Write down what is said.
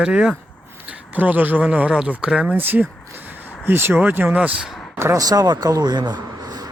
Серія продажу винограду в Кременці. І сьогодні у нас красава Калугіна.